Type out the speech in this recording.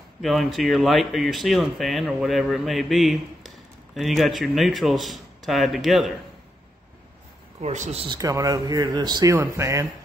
going to your light or your ceiling fan or whatever it may be. Then you got your neutrals tied together. Of course, this is coming over here to this ceiling fan.